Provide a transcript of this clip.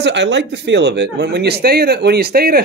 I like the feel of it. When you stay at a